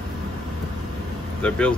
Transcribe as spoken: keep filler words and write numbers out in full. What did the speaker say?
They're built.